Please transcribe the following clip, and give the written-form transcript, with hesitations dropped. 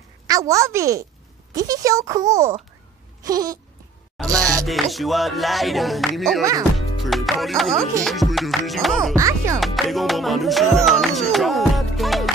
I love it. This is so cool. I might have to hit you up later. Oh, wow. Oh, okay. Oh, awesome. They gon' want my new shit when my new shit drop.